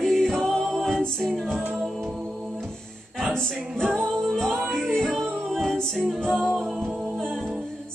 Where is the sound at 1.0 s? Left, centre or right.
Centre.